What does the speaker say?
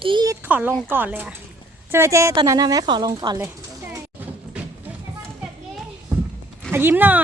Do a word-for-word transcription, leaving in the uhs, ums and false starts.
กรี๊ดขอลงก่อนเลยอะใช่ไหมเจ๊ตอนนั้นนะแม่ขอลงก่อนเลย อะยิ้มหน่อย